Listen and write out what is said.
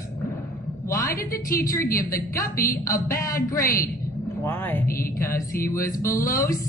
Why did the teacher give the guppy a bad grade? Why? Because he was below.